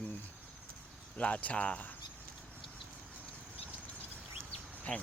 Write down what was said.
ราชา แห่ง